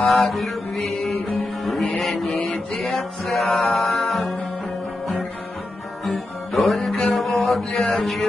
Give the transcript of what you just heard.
От любви мне не деться. Только вот для чего.